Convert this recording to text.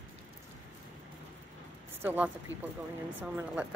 Still lots of people going in, so I'm going to let